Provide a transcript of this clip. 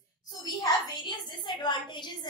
So we have various disadvantages.